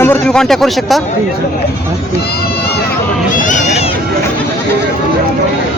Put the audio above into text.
Number तुम्ही contact करू शकता.